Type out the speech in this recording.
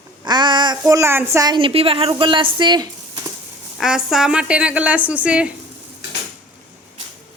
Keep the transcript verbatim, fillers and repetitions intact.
આ કોલા ને ચાય ને પીવા સારું ગ્લાસ છે. આ ચા માટેના ગ્લાસ છે.